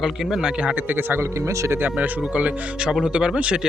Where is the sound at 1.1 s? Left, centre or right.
Right.